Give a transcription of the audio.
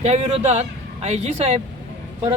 त्या विरोधात IG साहेब परत.